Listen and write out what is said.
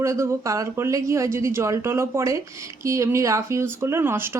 করে দেবো। কালার করলে কি হয়, যদি জল টলও পড়ে কি এমনি রাফ ইউজ করলে নষ্ট।